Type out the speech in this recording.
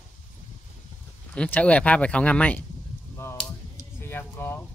ชะเอื้อยพาไปเขางามไหม บ่ สยามกอ